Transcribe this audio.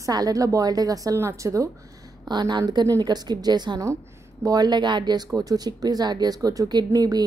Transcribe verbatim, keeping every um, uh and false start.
సాలెడ్లో boiled egg అస్సలు నచ్చదు, అందుకని నేను ఇక్కడ స్కిప్ చేశాను. Boiled egg add చేసుకోవచ్చు, chick peas add చేసుకోవచ్చు, కిడ్నీ బీన్స్.